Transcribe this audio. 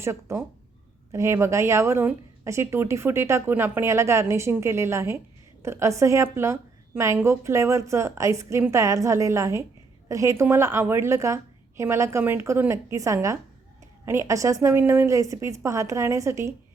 शकतो. तर हे बघा, यावरून अशी टुटी फुटी टाकून आपण याला गार्निशिंग केलेलं आहे. तर असं हे आपलं मँगो फ्लेवरचं आईस्क्रीम तयार झालेलं आहे. तर हे तुम्हाला आवडलं का हे मला कमेंट करून नक्की सांगा आणि अशाच नवीन नवीन रेसिपीज पाहत राहण्यासाठी.